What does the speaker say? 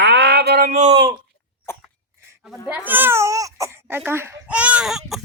বড়।